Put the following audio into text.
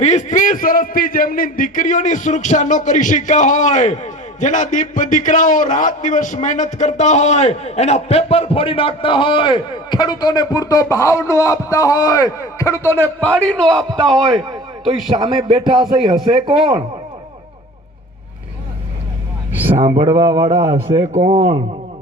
30-30 વર્ષથી જેમની દીકરીઓની સુરક્ષા ન કરી શક્યા હોય, જેના દીકરાઓ રાત દિવસ મહેનત કરતા હોય, એના પેપર ફોડી નાખતા હોય, ખેડૂતોને પૂરતો ભાવ ન આપતા હોય, ખેડૂતોને પાણી ન આપતા હોય, તો એ સામે બેઠા હશે એ હશે કોણ? સાંભળવા વાળા હશે કોણ?